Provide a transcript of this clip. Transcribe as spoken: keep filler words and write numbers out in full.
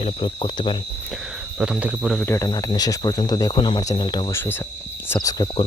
প্রয়োগ করতে পারেন। প্রথম থেকে পুরো ভিডিওটা না টেনে শেষ পর্যন্ত দেখুন। আমার চ্যানেলটা অবশ্যই সাবস্ক্রাইব করুন।